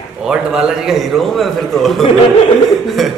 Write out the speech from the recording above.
Alt Balaji का hero हूँ मैं फिर तो।